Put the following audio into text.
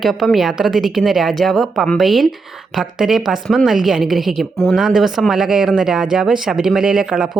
ക്കൊപ്പം യാത്ര തിരിക്കുന്ന രാജാവ് പമ്പയിൽ ഭക്തരെ ഭസ്മം നൽകി അനുഗ്രഹിക്കും. മൂന്നാം ദിവസം മല കയറുന്ന രാജാവ് ശബരിമലയിലെ കളഭ.